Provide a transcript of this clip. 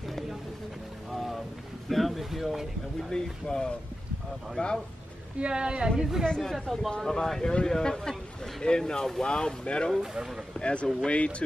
Down the hill, and we leave about Yeah. He's the guy who's got the long of our area in Wild Meadow as a way to.